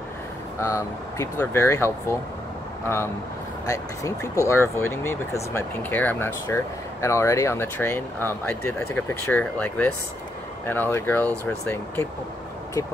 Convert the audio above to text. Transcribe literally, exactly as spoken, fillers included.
Um, people are very helpful. Um, I, I think people are avoiding me because of my pink hair, I'm not sure. And already on the train, um, I did I took a picture like this, and all the girls were saying K-pop, K-pop.